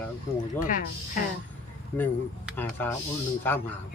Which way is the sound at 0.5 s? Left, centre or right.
Left.